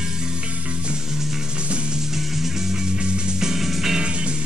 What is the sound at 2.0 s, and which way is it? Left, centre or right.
Music, centre.